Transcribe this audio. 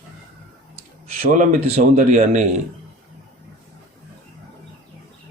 షూలమ్మితి సౌందర్యాన్ని.